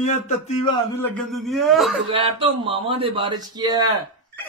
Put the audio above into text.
تتی ہوا نہیں لگن دیندیاں۔ او بے غیرتو، ماواں دے بارے چ کہیا اے۔